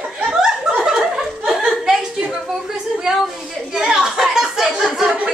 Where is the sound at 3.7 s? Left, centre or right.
Centre.